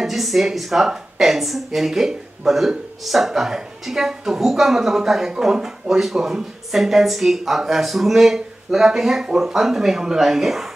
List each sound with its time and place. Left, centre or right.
0.0 s speech: centre